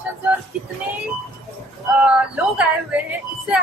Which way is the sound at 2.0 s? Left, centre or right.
Centre.